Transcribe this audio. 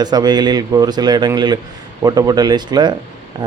சபைகளில் ஒரு சில இடங்களில் ஓட்டப்பட்ட லிஸ்ட்டில்.